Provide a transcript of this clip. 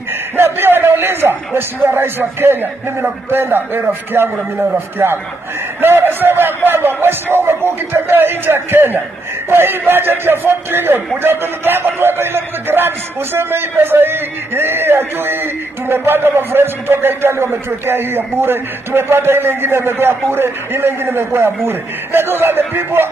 Na pia wanauliza, Mheshimiwa Rais wa Kenya, mimi nakupenda wewe rafiki yangu na mimi na rafiki yako. Na wanasema ya kwamba mheshimiwa, umekuwa ukitembea nje ya Kenya kwa hii budget ya 4 trillion hujatulitaka tu hata ile grants, useme hii pesa hii ya juu hii tumepata mafriends kutoka Italy wametuwekea hii ya bure, tumepata ile ingine imekuwa ya bure, ile ingine imekuwa ya bure. Na those are the people.